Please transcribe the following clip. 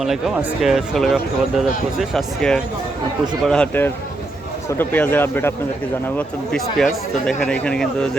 আলাইকুম। আজকে 16 অক্টোবর 2025। আজকে পশুপাড়া হাটের ছোটো পেঁয়াজের আপডেট আপনাদেরকে জানাবো, অর্থাৎ বীজ পেঁয়াজ। তো দেখেন এখানে কিন্তু।